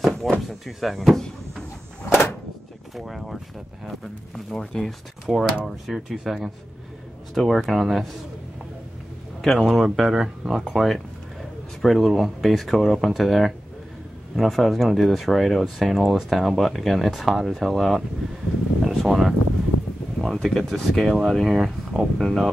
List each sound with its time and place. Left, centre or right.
0.0 s speech: centre
2.0 s a sound: left
3.0 s speech: centre
9.4 s speech: centre
20.3 s speech: centre